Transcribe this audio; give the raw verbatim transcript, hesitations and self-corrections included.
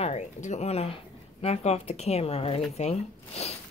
Alright, didn't want to knock off the camera or anything.